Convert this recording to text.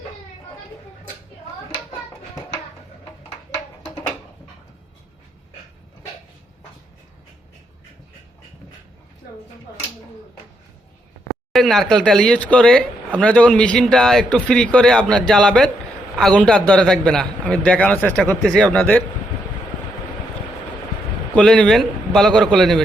নারকেল তেল ইউজ করে আপনারা যখন মেশিনটা একটু ফ্রি করে আপনার জ্বালাবেন, আগুনটা আর ধরে থাকবে না। আমি দেখানোর চেষ্টা করতেছি আপনাদের। কোলে নেবেন, ভালো করে কোলে নেবেন।